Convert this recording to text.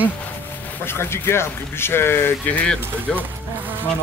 Machucado de guerra, porque o bicho é guerreiro, entendeu? Mano,